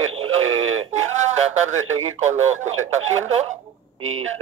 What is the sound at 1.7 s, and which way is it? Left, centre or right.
Speech, right.